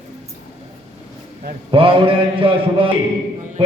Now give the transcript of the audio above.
पाहुण्यांच्या Shubha.